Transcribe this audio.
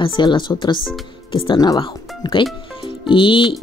Hacia las otras que están abajo, ¿ok? Y